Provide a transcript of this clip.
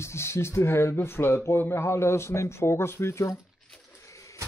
Det sidste halve fladbrød, men jeg har lavet sådan en frokostvideo.